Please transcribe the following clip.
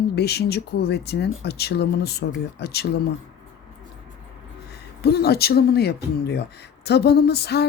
5. kuvvetinin açılımını soruyor. Açılımı. Bunun açılımını yapın diyor. Tabanımız her